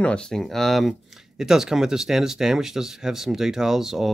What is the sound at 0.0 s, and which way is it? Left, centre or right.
Speech, centre.